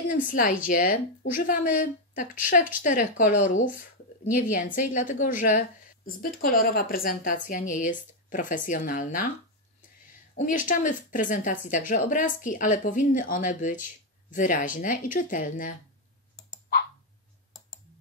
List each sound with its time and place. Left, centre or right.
0.1 s speech: left
10.3 s speech: left